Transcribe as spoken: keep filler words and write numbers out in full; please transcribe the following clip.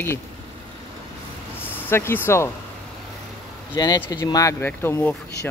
Aqui. Isso aqui só. Genética de magro, ectomorfo que chama.